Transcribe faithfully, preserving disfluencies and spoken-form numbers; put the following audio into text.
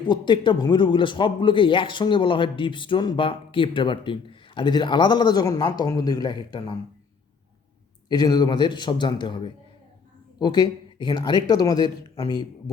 প্রত্যেকটা ভূমিরূপগুলো সবগুলোকে একসঙ্গে বলা হয় ডিপস্টোন বা কেপ ট্র্যাভার্টিন। আর এদের আলাদা আলাদা যখন নাম, তখন কিন্তু এগুলো এক একটা নাম। এটা কিন্তু তোমাদের সব জানতে হবে। ওকে, এখানে আরেকটা তোমাদের আমি।